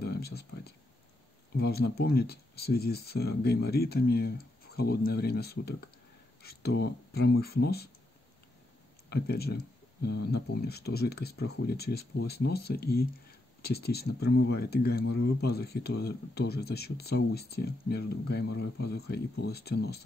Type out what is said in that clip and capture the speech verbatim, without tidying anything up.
Укладываемся спать. Важно помнить в связи с гайморитами в холодное время суток, что, промыв нос, опять же, напомню, что жидкость проходит через полость носа и частично промывает и гайморовые пазухи тоже, тоже за счет соустья между гайморовой пазухой и полостью носа.